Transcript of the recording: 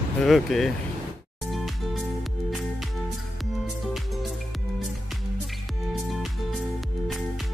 Okay.